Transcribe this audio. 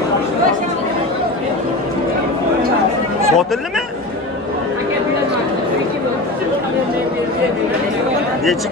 Sotildimi? Necha?